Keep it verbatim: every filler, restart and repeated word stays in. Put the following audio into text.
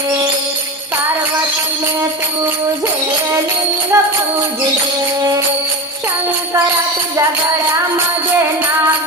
पार्वतीने तुझे लिंग पूजले. शंकरा, तुझ्या गळ्यामध्ये नाग.